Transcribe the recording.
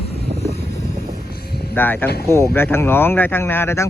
ได้ทั้งโคกได้ทั้งหนองได้ทั้งนาได้ทั้ง